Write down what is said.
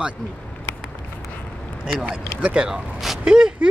Like me. They like me. Look at all.